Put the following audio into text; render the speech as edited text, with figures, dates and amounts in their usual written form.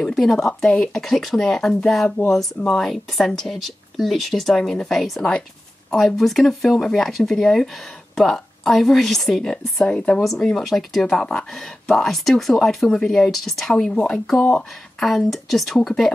It would be another update. I clicked on it and there was my percentage literally staring me in the face, and I was going to film a reaction video, but I've already seen it, so there wasn't really much I could do about that. But I still thought I'd film a video to just tell you what I got and just talk a bit.